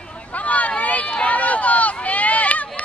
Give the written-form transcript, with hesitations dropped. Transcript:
Come on, Reach, ball, kid!